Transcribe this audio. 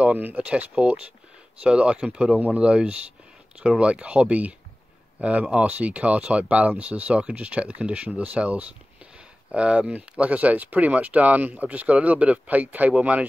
On a test port so that I can put on one of those sort of like hobby RC car type balancers, so I can just check the condition of the cells. Like I said, it's pretty much done. I've just got a little bit of cable management.